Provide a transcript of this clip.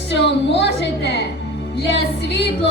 Що можете для світлого.